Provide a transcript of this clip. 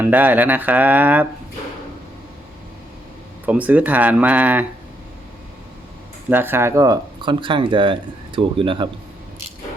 ได้แล้วนะครับ ผมซื้อถ่านมา ราคาก็ค่อนข้างจะถูกอยู่นะครับ